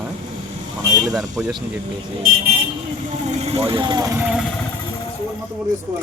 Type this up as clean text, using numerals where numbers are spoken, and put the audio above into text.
మనం వెళ్ళి దాని పొజిషన్ చెప్పేసి బాగు చేద్దాం.